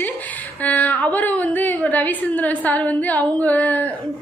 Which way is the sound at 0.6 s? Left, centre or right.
Left.